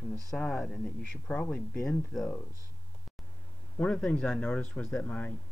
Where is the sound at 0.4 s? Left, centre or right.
Centre.